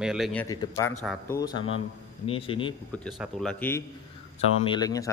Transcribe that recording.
Milingnya di depan satu, sama ini sini bubutnya satu lagi, sama milingnya.